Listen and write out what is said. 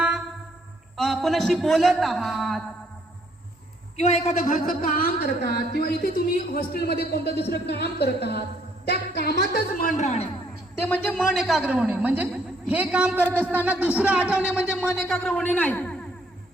कोणाशी बोलत आहात किंवा एखादं घरचं काम करतात किंवा इथे तुम्ही हॉस्टेलमध्ये कोणतं दुसरं काम करत आहात, त्या कामातच मन राहणे ते म्हणजे मन एकाग्र होणे. म्हणजे हे काम करत असताना दुसरं आठवणे म्हणजे मन एकाग्र होणे नाही.